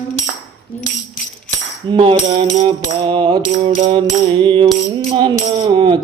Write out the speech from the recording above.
మరణ పాత్రుడనయ్యున్న నా.